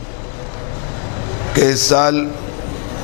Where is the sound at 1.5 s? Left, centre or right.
Centre.